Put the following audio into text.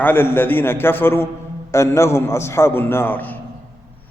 Alellezine keferu ennehum ashabun nar.